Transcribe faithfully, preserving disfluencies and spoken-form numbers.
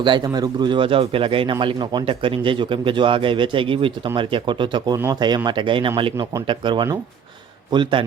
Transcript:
ગાય તમે રૂબરૂ જોવા જાઓ પહેલાં ગાયના માલિકનો કોન્ટેક્ટ કરીને જજો, કેમ કે જો આ ગાય વેચાઈ ગઈ હોય તો તમારે ત્યાં ખોટો ધક્કો ન થાય, એ માટે ગાયના માલિકનો કોન્ટેક્ટ કરવાનું ભૂલતા નહીં.